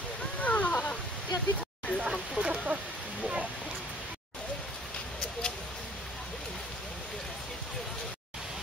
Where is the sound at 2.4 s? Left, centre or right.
Right.